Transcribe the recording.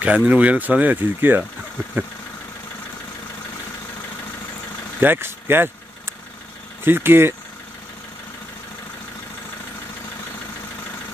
Kendini uyanık sanıyor ya tilki ya. Gel kız, gel. Tilki.